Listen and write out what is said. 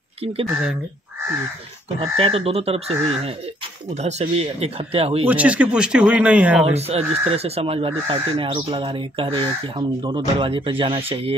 किनके हो जाएंगे। जी, तो हत्या तो दोनों तरफ से हुई है, उधर से भी एक हत्या हुई है। उस चीज़ की पुष्टि हुई नहीं है। और जिस तरह से समाजवादी पार्टी ने आरोप लगा रही है, कह रही है कि हम दोनों दरवाजे पर जाना चाहिए।